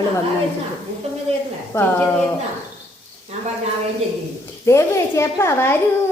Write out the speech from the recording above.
വന്നു വെച്ചിട്ട്. ദേവു ചേച്ചി എപ്പാ വരൂ.